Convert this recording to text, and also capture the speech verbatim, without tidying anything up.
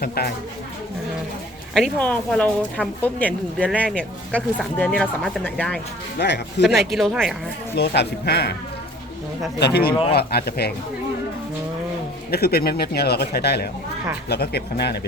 ข้างใต้ อ่าฮะอันนี้พอพอเราทำปุ๊บเนี่ยหนึ่งเดือนแรกเนี่ยก็คือ สาม เดือนเนี่ยเราสามารถจำหน่ายได้ ได้ครับคือ จำหน่ายกิโลเท่าไหร่อะคะ โลสามสิบห้าแต่ที่อื่นก็อาจจะแพง อืม นี่คือเป็นเม็ดๆเนี้ยเราก็ใช้ได้แล้ว ค่ะ เราก็เก็บข้างหน้าเนี่ย